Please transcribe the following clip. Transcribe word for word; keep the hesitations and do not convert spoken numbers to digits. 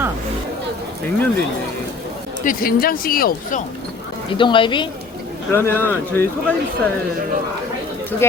냉면도 있네. 근데 된장찌개가 없어. 이동갈비? 그러면 저희 소갈비살 두 개.